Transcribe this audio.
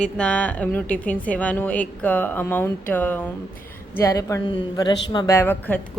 રીતના એમનું ટિફિન સેવાનું એક અમાઉન્ટ જ્યારે પણ વર્ષમાં બે વખત.